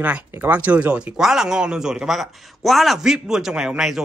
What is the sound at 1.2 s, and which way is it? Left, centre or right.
Speech, centre.